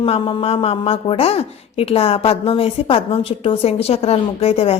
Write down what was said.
మా అమ్మమ్మ మా అమ్మ కూడా ఇట్లా పద్మం వేసి పద్మం చుట్టూ శంకు చక్రాల ముగ్గు అయితే.